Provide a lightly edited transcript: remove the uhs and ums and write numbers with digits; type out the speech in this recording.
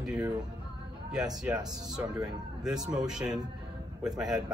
Do yes, yes. So I'm doing this motion with my head.